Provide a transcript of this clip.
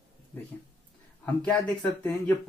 देखिए हम क्या देख सकते हैं, ये।